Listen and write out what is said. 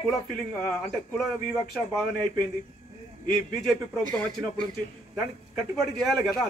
కుల ఫీలింగ్ అంటే కుల వివక్ష భావన అయిపోయింది ఈ బీజేపీ ప్రభుత్వం వచ్చినప్పటి నుంచి. దాన్ని కట్టుబడి చేయాలి కదా.